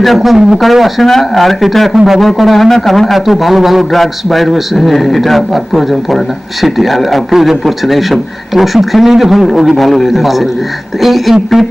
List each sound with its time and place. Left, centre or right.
0.0 s a man's voice: centre